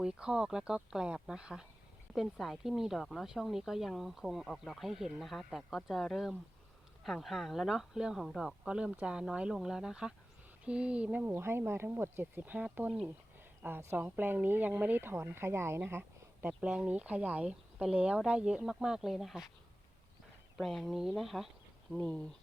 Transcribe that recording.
ปุ๋ยคอกแล้วก็แกลบนะคะ เป็นสายที่มีดอกเนาะช่วงนี้ก็ยังคงออกดอกให้เห็นนะคะ แต่ก็จะเริ่ม ห่างๆแล้วเนาะเรื่องของดอกก็เริ่มจะน้อยลงแล้วนะคะ ที่แม่หมูให้มาทั้งหมด 75 ต้น สองแปลงนี้ยังไม่ได้ถอนขยายนะคะ แต่แปลงนี้ขยายไปแล้วได้เยอะมากๆเลยนะคะ แปลงนี้นะคะ นี่